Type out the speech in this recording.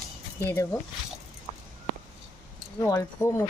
দিয়ে দেবো। অল্প।